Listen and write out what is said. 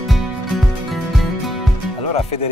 Allora Federico.